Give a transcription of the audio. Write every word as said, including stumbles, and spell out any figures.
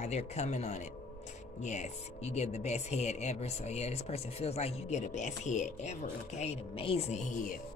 They're coming on it. Yes, you get the best head ever. So, yeah, this person feels like you get the best head ever, okay? An amazing head.